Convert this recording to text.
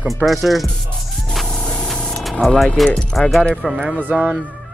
Compressor. I like it. I got it from Amazon.